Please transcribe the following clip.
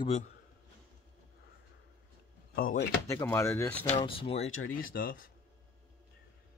Oh wait, I think I might have just found some more HID stuff.